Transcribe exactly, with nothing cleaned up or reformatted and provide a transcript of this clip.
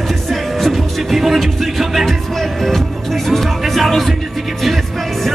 To say some bullshit people don't usually come back this way. From a place whose dark as I was in to get to this space.